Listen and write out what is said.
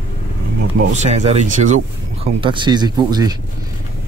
Một mẫu xe gia đình sử dụng, không taxi dịch vụ gì.